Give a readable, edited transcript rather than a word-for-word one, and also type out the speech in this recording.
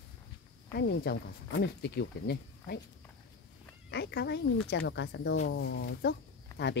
はい、みみちゃんお母さん。雨降ってきようけんね。はい。はい、かわいいみみちゃんのお母さん、どうぞ。食べ。